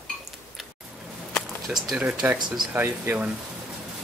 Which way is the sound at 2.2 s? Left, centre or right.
Right.